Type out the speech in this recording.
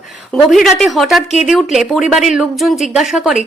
গভীর রাতে হঠাৎ কেঁদে উঠলে পরিবারের লোকজন জিজ্ঞাসা করে।